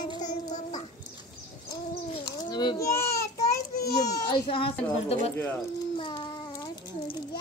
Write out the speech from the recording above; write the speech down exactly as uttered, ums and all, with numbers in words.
ये ऐसा हाथ भर दो।